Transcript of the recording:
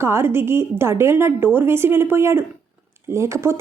Car దిగి దడేల్న door వేసి వెళ్ళిపోయాడు. లేకపోతే.